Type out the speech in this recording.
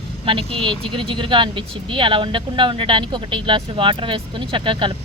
మనకి జిగురు జిగురుగా అనిపించింది. అలా ఉండకుండా ఉండడానికి ఒక tea glass water వేసుకుని చక్కగా కలుపుకోవాలి.